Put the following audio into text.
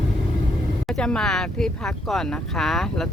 ก็จะมาที่พักก่อนนะคะเรา